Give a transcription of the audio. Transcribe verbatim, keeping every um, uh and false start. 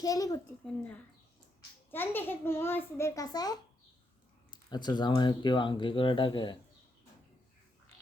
খেলি করতেছেন না। জান দেখে একটু মহর্ষিদের কাছে। আচ্ছা, জামাই কেউ আঙ্কেল করে ডাকে?